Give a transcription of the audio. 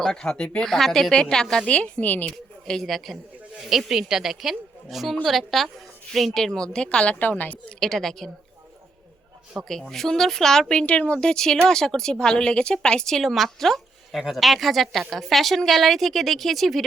হাতে পেয়ে টাকা দিয়ে নিয়ে নিব। এই যে দেখেন, এই প্রিন্টটা দেখেন, সুন্দর একটা প্রিন্টের মধ্যে, কালারটাও নাই। এটা দেখেন, ওকে, সুন্দর ফ্লাওয়ার প্রিন্টের মধ্যে ছিল। আশা করছি ভালো লেগেছে। প্রাইস ছিল মাত্র 1000 টাকা। ফ্যাশন গ্যালারি থেকে দেখিয়েছি। ভিডিও।